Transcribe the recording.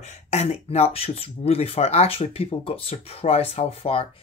and it now shoots really far. Actually, people got surprised how far